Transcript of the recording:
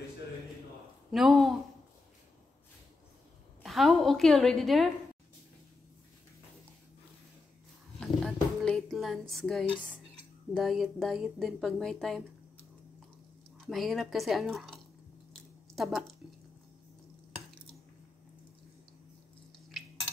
No. How? Okay already there? Ang ating late lunch, guys. Diet, diet din pag may time. Mahirap kasi ano, taba.